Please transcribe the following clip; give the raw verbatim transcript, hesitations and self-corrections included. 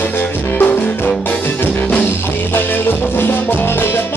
Ahí van el grupo sus amores de